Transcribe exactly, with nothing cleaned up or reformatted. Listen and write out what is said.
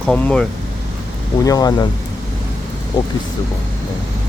건물 운영하는 오피스고. 네.